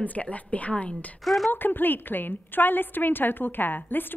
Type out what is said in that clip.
Get left behind. For a more complete clean, try Listerine Total Care. Listerine.